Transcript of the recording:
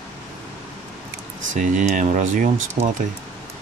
Соединяем разъем с платой.